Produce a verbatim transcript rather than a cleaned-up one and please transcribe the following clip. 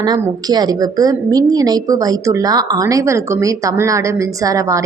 முக்கிய அறிவிப்பு. மின் இணைப்பு வைத்துள்ள அனைவருக்குமே தமிழ்நாடு மின்சார வாரியம்.